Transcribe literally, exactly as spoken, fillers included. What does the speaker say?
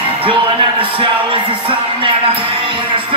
Do another show, is it something that I when I